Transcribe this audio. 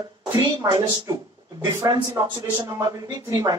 3 minus 2, तो difference in oxidation number will be 3।